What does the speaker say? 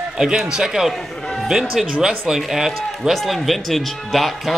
Again, check out Vintage Wrestling at WrestlingVintage.com.